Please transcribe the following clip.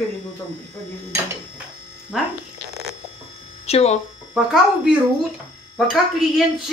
Утром приходили домой. Знаешь? Чего? Пока уберут, пока клиент.